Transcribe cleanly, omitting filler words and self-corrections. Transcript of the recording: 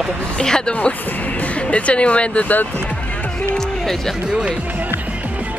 Ja, dat moet. Dit zijn die momenten dat... Het is echt heel heet.